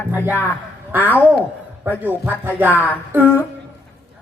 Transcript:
ทยา เอาไปอยู่พัทยา